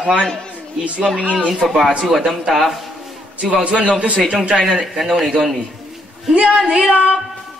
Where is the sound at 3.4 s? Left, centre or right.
Right.